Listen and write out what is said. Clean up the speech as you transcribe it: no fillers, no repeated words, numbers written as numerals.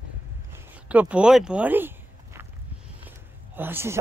Good boy, buddy. Oh, this is